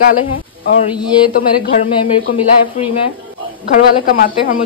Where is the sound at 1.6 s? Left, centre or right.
Left.